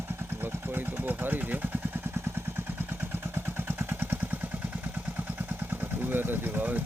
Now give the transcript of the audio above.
મગફળી તો બહુ સારી છે. તુવેર હજી વાવે.